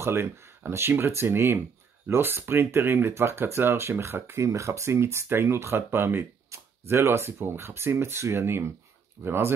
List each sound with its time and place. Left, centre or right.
0.0 s speech: right